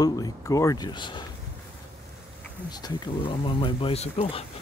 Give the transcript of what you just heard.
Absolutely gorgeous. Let's take a little, I'm on my bicycle.